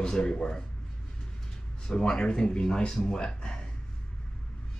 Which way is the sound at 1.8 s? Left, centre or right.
Centre.